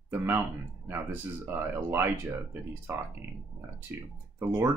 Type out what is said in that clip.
The mountain. Now this is Elijah that he's talking to. The Lord